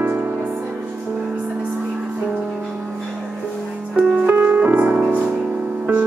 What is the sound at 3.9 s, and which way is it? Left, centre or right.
Music, right.